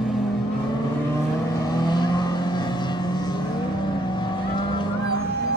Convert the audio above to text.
(no speech)